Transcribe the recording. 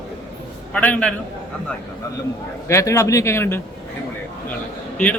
പടം എങ്ങനെയുണ്ടായിരുന്നു? നന്നായി, നല്ല മൂവിയാണ്. ഗായത്രിയുടെ അഭിനയമൊക്കെ എങ്ങനെയുണ്ട്? അടിപൊളിയായിരുന്നു. തിയേറ്റർ.